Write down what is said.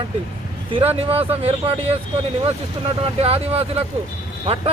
స్థిర నివాసం ఏర్పాటు చేసుకొని నివసిస్తున్నటువంటి ఆదివాసులకు పట్టా.